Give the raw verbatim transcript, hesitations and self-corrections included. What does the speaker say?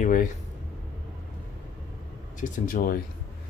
Anyway, just enjoy.